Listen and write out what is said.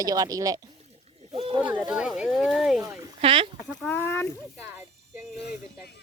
หยอดอีกแหละ ทุกคนเลยพี่น้องเอ้ย ฮะ สะก่อน